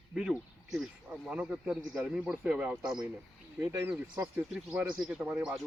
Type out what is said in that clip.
બીજું કે માનો કે અત્યારે જે ગરમી પડશે હવે આવતા મહિને, તો એ ટાઈમે વિશ્વાસ 33 ઉભા રહેશે કે તમારે બાજુ.